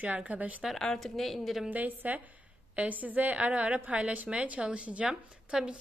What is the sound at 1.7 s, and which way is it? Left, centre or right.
A woman's voice, right.